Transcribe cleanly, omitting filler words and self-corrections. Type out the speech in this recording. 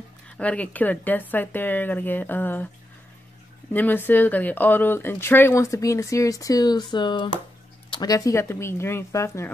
I gotta get Killer Deathscyther. I gotta get Nemesis. I gotta get all those. And Trey wants to be in the series too, so I guess he got to be Dream Fafnir.